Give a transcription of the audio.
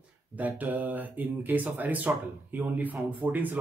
That in case of Aristotle, he only found 14